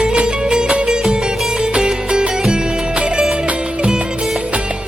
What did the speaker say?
(no speech)